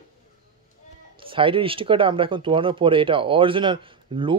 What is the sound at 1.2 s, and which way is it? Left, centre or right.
Speech, centre.